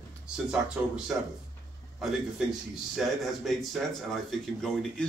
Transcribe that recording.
Since October 7th. I think the things he said has made sense, and I think him going to Israel.